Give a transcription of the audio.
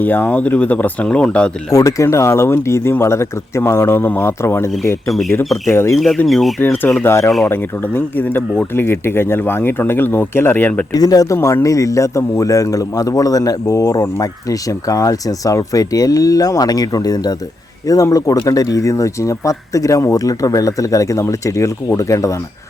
യാതൊരുവിധ പ്രശ്നങ്ങളും ഉണ്ടാകത്തില്ല. കൊടുക്കേണ്ട അളവും രീതിയും വളരെ കൃത്യമാകണമെന്ന് മാത്രമാണ് ഇതിന്റെ ഏറ്റവും വലിയൊരു പ്രത്യേകത. ഇതിന്റെ അകത്ത് ന്യൂട്രിയൻസുകൾ ധാരാളം അടങ്ങിയിട്ടുണ്ട്. നിങ്ങൾക്ക് ഇതിന്റെ ബോട്ടിൽ കിട്ടിക്കഴിഞ്ഞാൽ വാങ്ങിയിട്ടുണ്ടെങ്കിൽ നോക്കിയാൽ അറിയാൻ പറ്റും. ഇതിന്റെ അകത്ത് മണ്ണിലില്ലാത്ത മൂലകങ്ങളും അതുപോലെ തന്നെ boron, magnesium, calcium, sulphate എല്ലാം അടങ്ങിയിട്ടുണ്ട് ഇതിന്റെ അകത്ത്. ഇത് നമ്മൾ കൊടുക്കേണ്ട രീതി എന്ന് വെച്ച് കഴിഞ്ഞാൽ 10 ഗ്രാം 1 ലിറ്റർ വെള്ളത്തിൽ കലക്കി നമ്മൾ ചെടികൾക്ക് കൊടുക്കേണ്ടതാണ്.